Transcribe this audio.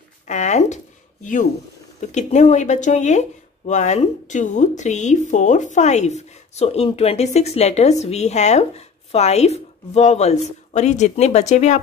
and U. तो कितने हुए बच्चों ये? 1 2 3 4 5. So in 26 letters we have 5 vowels. और ये जितने बचे हुए आप।